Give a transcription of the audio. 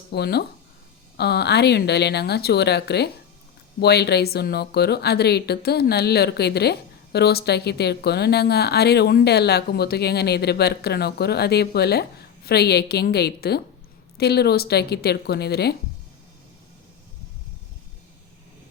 Spoon ಅರಿ ಉಂಡಲೆ ನಂಗೆ ಚೋರಾಕ್ರೆ boiled rice ನೋಕೋರು ಅದ್ರ ಇಟ್ಟತ್ತು ನಲ್ಲೊರ್ಕ ಇದ್ರೆ ರೋಸ್ಟ್ ಹಾಕಿ ತೆಡ್ಕೊನು. ನಂಗೆ ಅರಿರ ಉಂಡೆ ಎಲ್ಲ ಹಾಕೊಂಬೋತಕ್ಕೆ ಹೆಂಗನೆ ಇದ್ರೆ ಬರ್ಕ್ರ ನೋಕೋರು ಅದೇ ಪೋಲೆ ಫ್ರೈ ಹಾಕಿ ಹೆಂಗೈತು ತೆಲ್ಲು ರೋಸ್ಟ್ ಹಾಕಿ ತೆಡ್ಕೊಂಡಿದ್ರೆ.